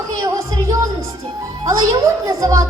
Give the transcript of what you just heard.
Його серйозності, але йому б не завадило.